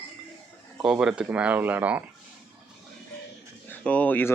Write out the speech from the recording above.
கோபுரத்துக்கு மேலே உள்ள இடம். ஸோ இது.